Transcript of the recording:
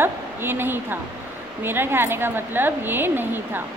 ये नहीं था, मेरा कहने का मतलब ये नहीं था।